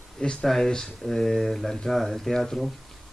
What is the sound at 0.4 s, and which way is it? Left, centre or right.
Speech, centre.